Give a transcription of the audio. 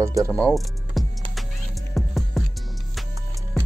Let's get them out.